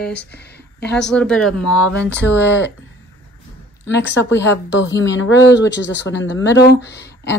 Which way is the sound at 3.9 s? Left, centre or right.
Left.